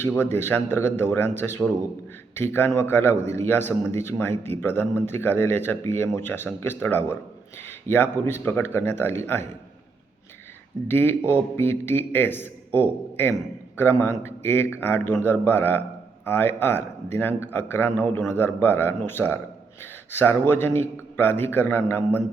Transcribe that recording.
व देशांतर्गत दौऱ्यांचे स्वरूप, ठिकाण व कालावधी यासंबंधीची माहिती प्रधानमंत्री कार्यालयाच्या PMOच्या संकेतस्थळावर यापूर्वीच प्रकट करण्यात आली आहे. DOPTSOM क्रमांक 1/8/2012 IR दिनांक 11/9/2012 नुसार सार्वजनिक प्राधिकरणांना.